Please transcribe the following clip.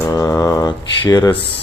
Через.